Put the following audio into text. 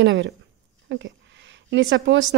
ഇങ്ങനെ വരും. ഓക്കെ, ഇനി സപ്പോസ്.